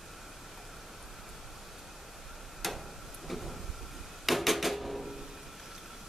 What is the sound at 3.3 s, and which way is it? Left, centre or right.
Vehicle, centre.